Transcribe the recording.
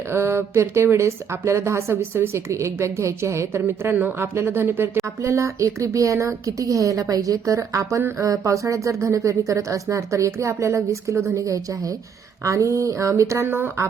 पेरते वेळेस आपल्याला 10-26-26 एकरी एक बॅग घ्यायची आहे. तर मित्रांनो, आपल्याला धने पेरते आपल्याला एकरी बियाणं किती घ्यायला पाहिजे? तर आपण पावसाळ्यात जर धने पेरणी करत असणार तर एकरी आपल्याला 20 किलो धने घ्यायचे आहे. आणि मित्रांनो,